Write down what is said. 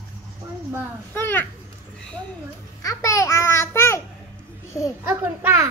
Con bò. Con ạ. Con AP à P. Con ba.